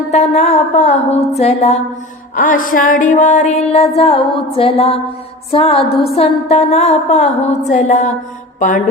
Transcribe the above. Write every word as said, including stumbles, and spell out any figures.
संतांना पाहू चला, आषाढी वारीला जाऊ चला, साधू संतांना पाहू चला. पांडु.